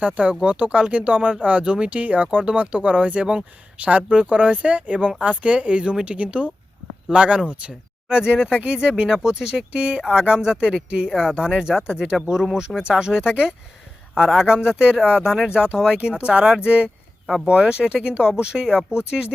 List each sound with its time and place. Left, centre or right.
0.0 s speech: right